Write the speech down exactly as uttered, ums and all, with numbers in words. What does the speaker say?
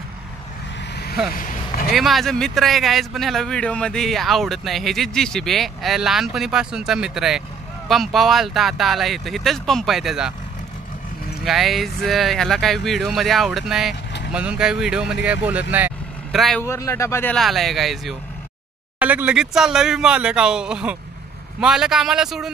हे माझं मित्र आहे गाईज, पण ह्याला व्हिडिओमध्ये आवडत नाही. हे जे जेसीबी आहे, लहानपणीपासूनचा मित्र आहे. पंपावर आलता, आता आला इथं, इथंच पंप आहे त्याचा. गाईज, ह्याला काय व्हिडिओमध्ये आवडत नाही म्हणून काय व्हिडिओमध्ये काय बोलत नाही. ड्रायव्हरला डबा द्यायला आलाय गाईज. यो मालक लगेच चालला मी. मालक, अहो मालक आम्हाला सोडून.